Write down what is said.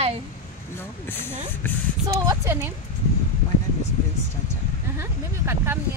Hi. No. So what's your name? My name is Prince Chacha. Maybe you can come near.